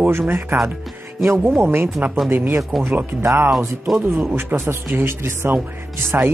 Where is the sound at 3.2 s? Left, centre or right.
Right.